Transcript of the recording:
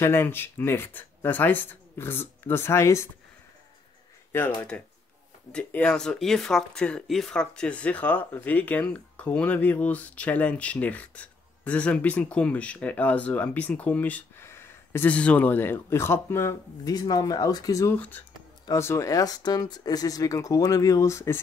Challenge nicht. Das heißt, ja Leute, also ihr fragt sicher wegen Coronavirus Challenge nicht. Das ist ein bisschen komisch, also ein bisschen komisch. Es ist so, Leute, ich habe mir diesen Namen ausgesucht. Also erstens, es ist wegen Coronavirus, es